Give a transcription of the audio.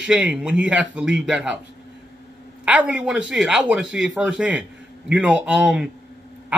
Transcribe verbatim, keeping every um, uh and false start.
Shame when he has to leave that house. I really want to see it. I want to see it firsthand. You know, um,